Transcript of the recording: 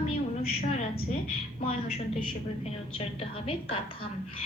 অনুস্বর আছে, ময় হসন্ত হিসেবে এখানে উচ্চারিত হবে কথম্।